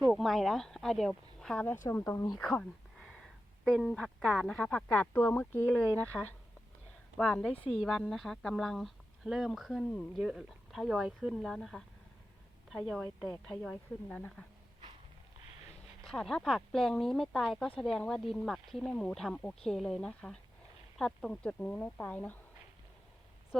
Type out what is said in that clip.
ปลูกใหม่นะเดี๋ยวพาแวะชมตรงนี้ก่อน เป็นผักกาดนะคะ ผักกาดตัวเมื่อกี้เลยนะคะ หว่านได้4 วันนะคะกำลังเริ่มขึ้นเยอะทยอยขึ้นแล้วนะคะ ทยอยแตกทยอยขึ้นแล้วนะคะ ค่ะถ้าผักแปลงนี้ไม่ตายก็แสดงว่าดินหมักที่แม่หมูทำโอเคเลยนะคะ ถ้าตรงจุดนี้ไม่ตายเนาะ